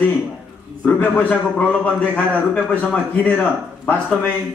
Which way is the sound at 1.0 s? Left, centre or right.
Centre.